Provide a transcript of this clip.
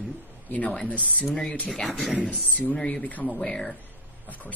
You know, and the sooner you take action, the sooner you become aware, of course.